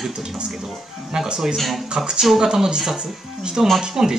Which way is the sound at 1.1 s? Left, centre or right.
Right.